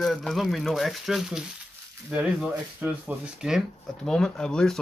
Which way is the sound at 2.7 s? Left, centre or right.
Right.